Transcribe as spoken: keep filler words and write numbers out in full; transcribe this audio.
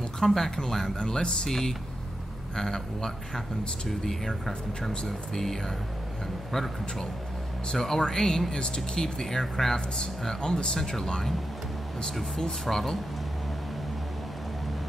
We'll come back and land, and let's see uh, what happens to the aircraft in terms of the uh, um, rudder control. So our aim is to keep the aircraft uh, on the center line. Let's do full throttle.